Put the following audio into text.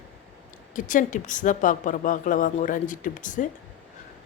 Kitchen tips தான் பார்க்க போகிறோம். பார்க்கலாம் வாங்க, ஒரு 5 டிப்ஸு.